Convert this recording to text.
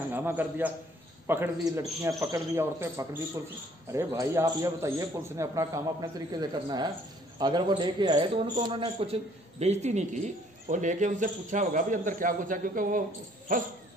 हंगामा कर दिया, पकड़ ली लड़कियां, पकड़ ली औरतें, पकड़ ली पुलिस। अरे भाई, आप ये बताइए, पुलिस ने अपना काम अपने तरीके से करना है। अगर वो लेके आए तो उनको उन्होंने कुछ बेइज्जती नहीं की, वो लेके उनसे पूछा होगा भी अंदर क्या पूछा, क्योंकि वो फर्स्ट।